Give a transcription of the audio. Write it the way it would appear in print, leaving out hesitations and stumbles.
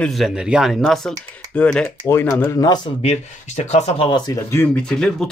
Düzenler. Yani nasıl böyle oynanır, nasıl bir işte kasap havasıyla düğün bitirilir, bu.